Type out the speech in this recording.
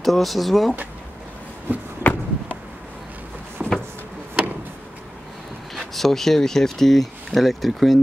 Doors as well. So here we have the electric window.